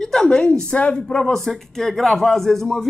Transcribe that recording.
E também serve para você que quer gravar às vezes uma